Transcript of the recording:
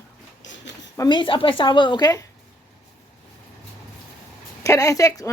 มามีเอาไป shower โอเค Can I take?